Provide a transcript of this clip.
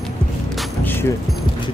Shit.